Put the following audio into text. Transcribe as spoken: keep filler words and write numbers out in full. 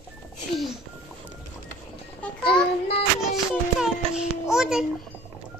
देखो।